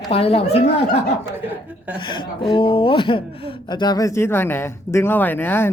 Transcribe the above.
ไปแล้วสิเมื่อ โอ้ย อาจารย์ไพศิษฐ์ว่าไง ดึงเราไว้เนี่ย